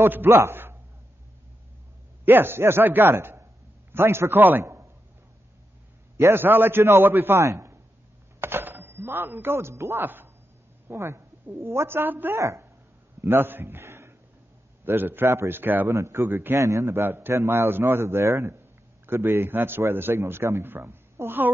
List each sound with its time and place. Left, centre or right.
0.0 s a man's voice: right
2.2 s a man's voice: right
6.1 s a man's voice: right
6.4 s a man's voice: right
10.0 s speech: right
10.9 s a man's voice: right
12.4 s speech: right
13.2 s a man's voice: right
15.2 s a man's voice: right
15.9 s a man's voice: right
16.5 s a man's voice: right
18.5 s a sound: right
19.4 s a man's voice: right